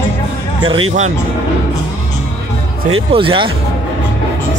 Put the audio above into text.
Que rifan. Sí, pues ya.